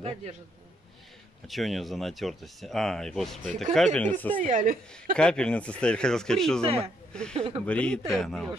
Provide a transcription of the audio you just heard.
Да, держит. А что у нее за натертости? А, господи, это капельница. Стояли. Капельница стояли. Хотел сказать, что за... Бритая она.